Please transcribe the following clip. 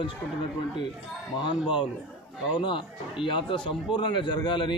పంచుకుంటున్నటువంటి మహానుభావులు. కావున ఈ యాత్ర సంపూర్ణంగా జరగాలని.